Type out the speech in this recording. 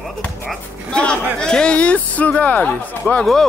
Que isso, Gabi? Gol a gol?